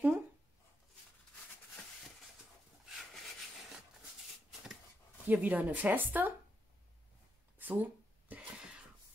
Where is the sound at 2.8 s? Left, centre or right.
Centre.